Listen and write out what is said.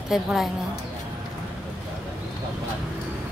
Thêm khoai lang nữa.